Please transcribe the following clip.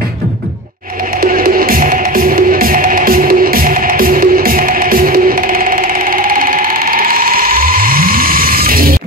(no speech)